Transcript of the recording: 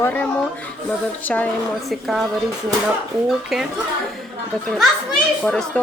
Ми вивчаємо цікаві різні науки, використовуємо.